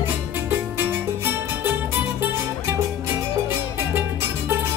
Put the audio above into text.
(no speech)